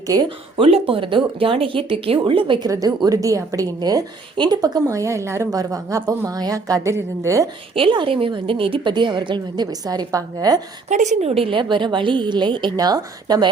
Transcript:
உள்ள போகிறது ஜானகியை தூக்கி உள்ள வைக்கிறது உறுதி அப்படின்னு இந்த பக்கம் மாயா எல்லாரும் வருவாங்க. அப்போ மாயா கதிர் இருந்து எல்லாரையுமே வந்து நீதிபதி அவர்கள் வந்து விசாரிப்பாங்க. கடைசி நொடியில் வேற வழி இல்லை, ஏன்னா நம்ம